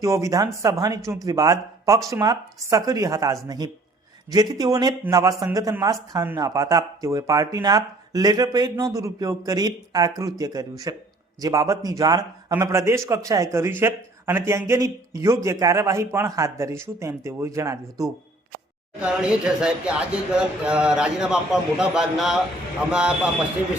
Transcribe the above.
તેઓ વિધાનસભાની ચૂંટણી બાદ પક્ષમાં સક્રિય હતા જ નહીં, જેથી તેઓને નવા સંગઠનમાં સ્થાન ન અપાતા તેઓએ પાર્ટીના લેટરપેડનો દુરુપયોગ કરી આ કૃત્ય કર્યું છે. જે બાબતની જાણ અમે પ્રદેશ કક્ષાએ કરી છે અને તે અંગેની યોગ્ય કાર્યવાહી પણ હાથ ધરીશું તેમ તેઓએ જણાવ્યું હતું. કારણ એ છે સાહેબ કે આજે બધા રાજીનામા આપવા મોટા ભાગના અમારા પશ્ચિમ.